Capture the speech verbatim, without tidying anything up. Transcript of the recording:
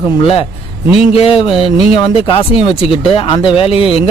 ஆகும்ல. நீங்கள் நீங்கள் வந்து காசையும் வச்சுக்கிட்டு அந்த வேலையை எங்கே.